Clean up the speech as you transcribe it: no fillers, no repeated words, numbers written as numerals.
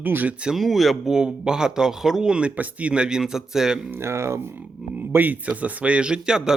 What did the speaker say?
Дуже цінує, бо багато охорони, постійно він за це боїться за своє життя.